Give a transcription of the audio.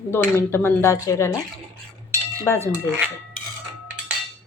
2 मिनटं मंद आचेवर याला भाजून घ्यायचं.